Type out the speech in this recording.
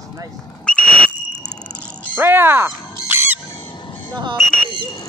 Nice. Rhea!